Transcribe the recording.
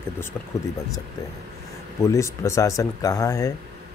के दुश्मन खुद ही बन सकते हैं। पुलिस प्रशासन कहाँ है?